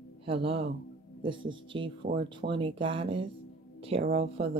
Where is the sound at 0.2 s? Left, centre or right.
Right.